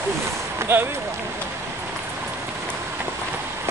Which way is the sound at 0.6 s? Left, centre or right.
Right.